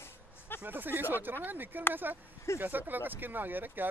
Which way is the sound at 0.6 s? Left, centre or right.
Right.